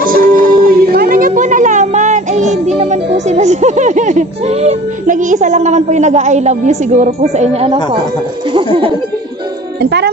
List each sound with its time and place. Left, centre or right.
0.0 s music: right
9.8 s speech: right